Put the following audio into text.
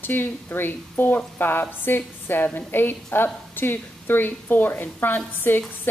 2, 3, 4, 5, 6, 7, 8, up, 2, 3, 4, in front, 6,